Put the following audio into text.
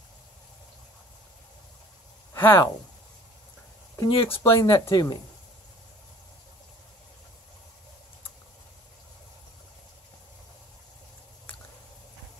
How? Can you explain that to me?